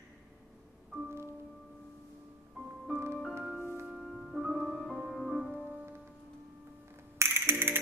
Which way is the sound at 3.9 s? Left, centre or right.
Centre.